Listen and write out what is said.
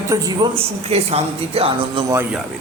জীবন সুখে শান্তিতে আনন্দময় যাবে।